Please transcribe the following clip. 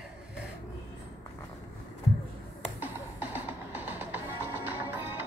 (no speech)